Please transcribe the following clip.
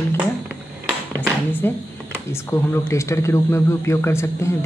गया आसानी से। इसको हम लोग टेस्टर के रूप में भी उपयोग कर सकते हैं।